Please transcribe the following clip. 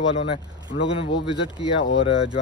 वालों ने, हम लोगों ने वो विज़िट किया और जो।